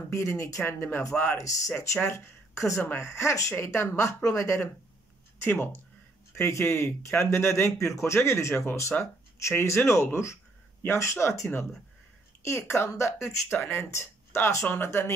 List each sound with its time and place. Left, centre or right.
0.1 s speech: left
1.3 s speech: left
5.4 s speech: left